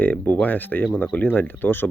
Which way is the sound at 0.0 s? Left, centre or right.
Left.